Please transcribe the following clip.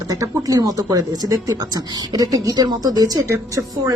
একটা পুটলির মতো করে দিয়েছে, দেখতেই পাচ্ছেন। এটা একটা গিটের মতো দিয়েছে। এটা হচ্ছে 4।